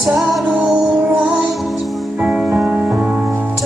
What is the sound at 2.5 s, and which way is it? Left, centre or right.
Music, centre.